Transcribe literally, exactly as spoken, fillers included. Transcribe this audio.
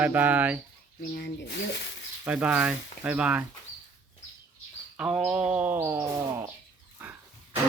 Bye bye. มีงานเยอะ Bye bye. Bye bye. อ๋อ.